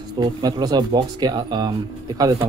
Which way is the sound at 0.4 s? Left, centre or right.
Centre.